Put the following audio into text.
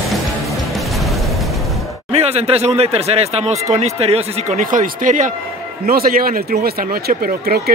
Amigos, entre segunda y tercera estamos con Histeriosis y con Hijo de Histeria. No se llevan el triunfo esta noche, pero creo que